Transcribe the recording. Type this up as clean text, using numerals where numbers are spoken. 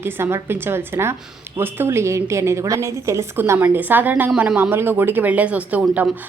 సమర్పించవలసిన వస్తువులు ఏంటి అనేది కూడా తెలుసుకుందామండి. సాధారణంగా మనం మామూలుగా గుడికి వెళ్ళేసి వస్తూ ఉంటాం.